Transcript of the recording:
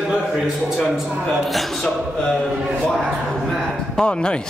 Mercury is what turned lighthouse people mad. Oh, nice.